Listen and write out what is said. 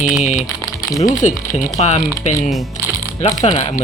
รู้สึกถึงความเป็น ลักษณะเหมือน